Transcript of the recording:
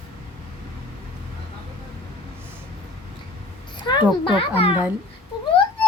টক টক আমরাইল।